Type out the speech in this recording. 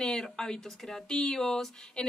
Hábitos creativos, en